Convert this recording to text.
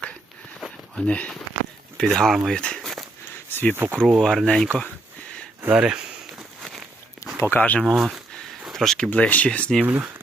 Вони підгамують свій по кругу гарненько. Зараз покажемо трошки ближче, знімлю.